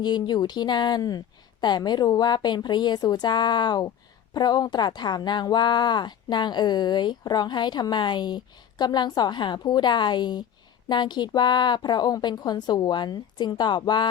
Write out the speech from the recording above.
ยืนอยู่ที่นั่น แต่ไม่รู้ว่าเป็นพระเยซูเจ้า พระองค์ตรัสถามนางว่า นางเอ๋ย ร้องไห้ทำไม กำลังเสาะหาผู้ใด นางคิดว่าพระองค์เป็นคนสวน จึงตอบว่า